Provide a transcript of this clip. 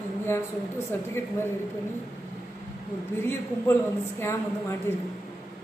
இந்தியான்னு சொல்லிட்டு சர்டிஃபிகேட் மாதிரி ரெடி பண்ணி ஒரு பெரிய கும்பல் வந்து ஸ்கேம் வந்து மாட்டியிருக்கு.